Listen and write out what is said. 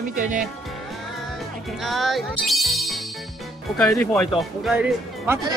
見てね。はい。おかえりホワイト。おかえり。待って。